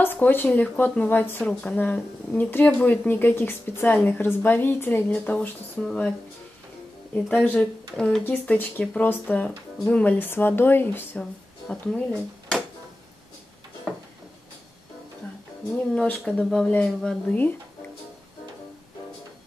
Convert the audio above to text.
Краску очень легко отмывать с рук, она не требует никаких специальных разбавителей для того, чтобы смывать. И также кисточки просто вымыли с водой и все, отмыли. Так, немножко добавляем воды.